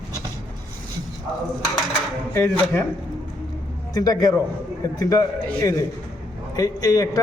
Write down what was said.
এই যে দেখেন তিনটা গেরো, এই তিনটা, এই যে এই একটা।